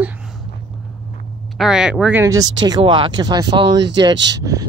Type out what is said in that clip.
All right, we're going to just take a walk. If I fall in the ditch,